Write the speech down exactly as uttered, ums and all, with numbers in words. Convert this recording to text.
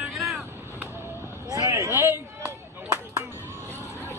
Say. Hey.